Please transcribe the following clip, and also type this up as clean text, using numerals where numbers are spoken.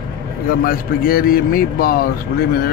I got my spaghetti and meatballs. Believe me, they're